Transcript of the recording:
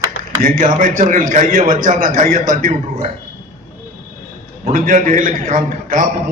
எங்க அமைச்சர்கள் கையை வச்சா நான் கையை தட்டி விட்டுருவேன். முடிஞ்சா ஜெயிலுக்கு காப்பு.